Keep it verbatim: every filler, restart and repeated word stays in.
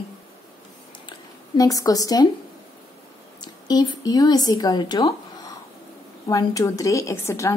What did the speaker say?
Next question. If u is equal to one, two, three, et cetera.